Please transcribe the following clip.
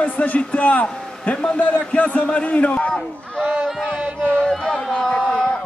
Questa città e mandare a casa Marino.